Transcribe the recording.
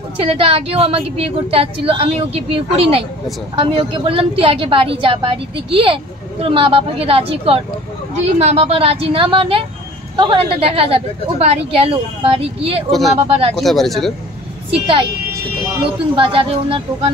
ছেলেটা আগেও আমাকে বিয়ে করতে আসছিল, আমি ওকে বিয়ে করি নাই। আমি ওকে বললাম তুই আগে বাড়ি যা, বাড়িতে গিয়ে তোর মা বাবাকে রাজি কর, যদি মা বাবা রাজি না মানে তখন একটা দেখা যাবে। ও বাড়ি গেল, বাড়ি গিয়ে ওর মা বাবা রাজি। কোথায় বাড়ি ছিলেন? সীতাই, নতুন বাজারে ওনার দোকান।